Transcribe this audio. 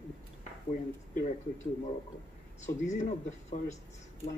Went directly to Morocco. So this is not the first.